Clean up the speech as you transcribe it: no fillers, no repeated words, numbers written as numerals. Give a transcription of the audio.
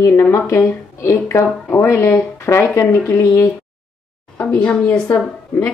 ये नमक है, 1 कप ऑयल है फ्राई करने के लिए। अभी हम ये सब मिक्स।